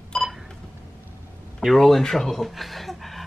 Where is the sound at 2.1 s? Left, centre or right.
Centre.